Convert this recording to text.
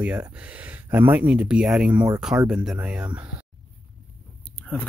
Yet. I might need to be adding more carbon than I am. I've